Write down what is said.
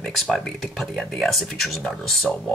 Mixed by me, Think Putty and the Acid features another solo.